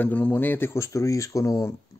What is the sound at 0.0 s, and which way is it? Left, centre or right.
Speech, left.